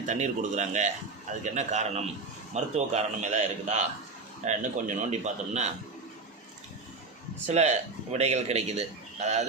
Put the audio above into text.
தண்ணீர் கொடுக்குறாங்க, அதுக்கு என்ன காரணம், மருத்துவ காரணம் எதாவது இருக்குதா கொஞ்சம் நோண்டி பார்த்தோம்னா சில விடைகள் கிடைக்குது. அதாவது.